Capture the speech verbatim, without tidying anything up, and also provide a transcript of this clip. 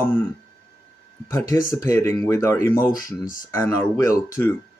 Participating with our emotions and our will too.